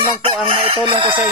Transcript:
Lang po ang maitulong ko sa